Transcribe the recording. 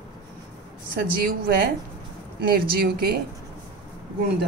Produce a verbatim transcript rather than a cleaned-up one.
सजीव व निर्जीव के गुणधर्म।